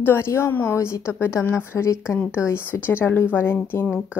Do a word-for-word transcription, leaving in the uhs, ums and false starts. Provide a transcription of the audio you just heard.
Doar eu am auzit-o pe doamna Flori când îi sugera lui Valentin că